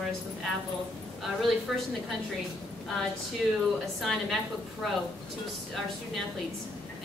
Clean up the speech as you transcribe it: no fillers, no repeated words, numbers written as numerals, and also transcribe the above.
With Apple, really first in the country to assign a MacBook Pro to our student athletes.